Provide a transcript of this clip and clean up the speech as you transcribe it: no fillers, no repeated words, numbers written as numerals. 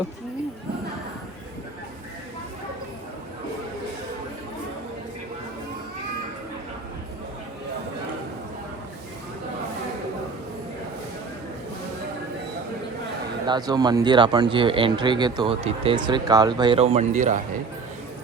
पहिला जो मंदिर आपण जे एंट्री घेतो तिथे श्री कालभैरव मंदिर आहे.